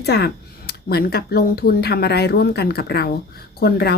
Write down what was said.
จะ เหมือนกับลงทุนทำอะไรร่วมกันกับเรา คนเรา